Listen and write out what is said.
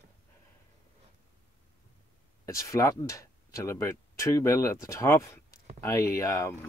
It's flattened till about 2 mil at the top. I